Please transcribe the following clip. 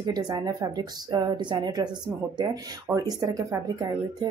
Designer fabrics designer dresses में होते हैं और इस तरह के फैब्रिक आए हुए थे।